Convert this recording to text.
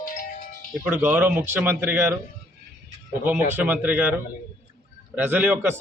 ఇప్పుడు గౌరవ ముఖ్యమంత్రి గారు, ఉప ముఖ్యమంత్రి గారు ప్రజల యొక్క